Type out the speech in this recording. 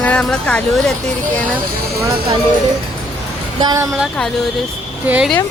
അങ്ങനെ നമ്മൾ കലൂർ എത്തിയിരിക്കുകയാണ്. നമ്മളെ കലൂര് ഇതാണ് നമ്മളെ കലൂര് സ്റ്റേഡിയം.